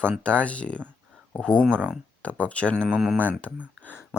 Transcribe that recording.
Фантазією, гумором та повчальними моментами.